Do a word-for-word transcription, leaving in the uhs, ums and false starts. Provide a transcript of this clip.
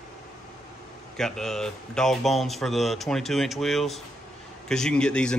Got the dog bones for the twenty-two inch wheels, because you can get these in.